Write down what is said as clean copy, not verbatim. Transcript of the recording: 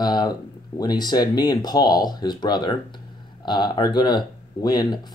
When he said, me and Paul, his brother, are going to win.